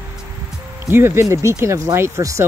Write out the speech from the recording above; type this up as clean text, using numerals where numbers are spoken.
You have been the beacon of light for so